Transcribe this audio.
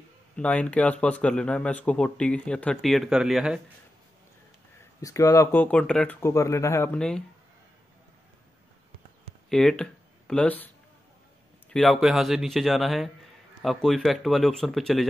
9 के आसपास कर लेना है। मैं इसको 40 या 38 कर लिया है। इसके बाद आपको कॉन्ट्रास्ट को कर लेना है अपने 8+। फिर आपको यहाँ से नीचे जाना है, आपको इफेक्ट वाले ऑप्शन पर चले।